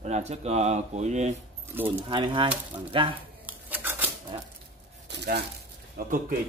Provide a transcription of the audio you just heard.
Đây là chiếc cối đồn 22 bằng gang. Đấy ạ, bằng gang. Nó cực kỳ.